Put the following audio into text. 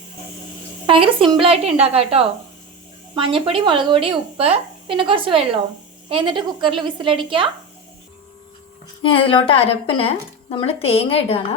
ഭയങ്കര സിമ്പിളായിട്ട് ഉണ്ടാക്കാം കേട്ടോ. മഞ്ഞപ്പൊടി, മുളക് പൊടി, ഉപ്പ്, പിന്നെ കുറച്ച് വെള്ളവും. എന്നിട്ട് കുക്കറിൽ വിസിലടിക്കുക. ഇനി അതിലോട്ട് അരപ്പിന് നമ്മൾ തേങ്ങ ഇടുകയാണ്.